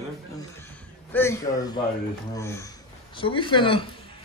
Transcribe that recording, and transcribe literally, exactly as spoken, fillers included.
They, Show everybody this room. So we finna.